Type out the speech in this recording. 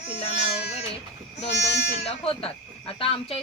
पिल्लांना वगैरे दोन दोन पिल्लं होतात. आता आमच्या.